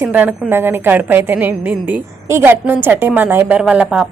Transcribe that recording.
అనుకున్నా కానీ కడుపు అయితే నిండింది. ఈ గట్టు నుంచి అంటే మా నైబర్ వాళ్ళ పాప.